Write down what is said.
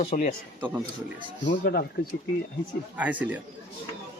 চলি আছে। তদন্ত চলি আছে। হিমন্ত আৰক্ষী চকী আহিছিল? আহিছিল ইয়াত।